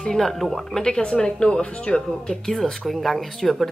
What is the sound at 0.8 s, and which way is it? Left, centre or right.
Speech, left.